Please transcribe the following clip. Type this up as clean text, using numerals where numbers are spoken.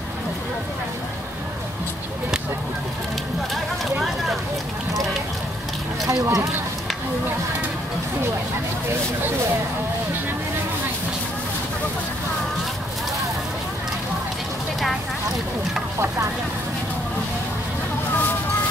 ใครวะ สวย สวย ขอจาน